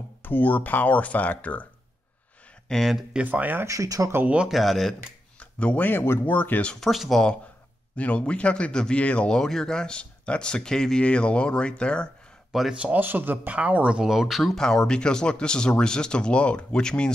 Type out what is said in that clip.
Poor power factor. And if I actually took a look at it, the way it would work is, first of all, you know, we calculate the VA of the load here, guys. That's the kVA of the load right there. But it's also the power of the load, true power, because look, this is a resistive load, which means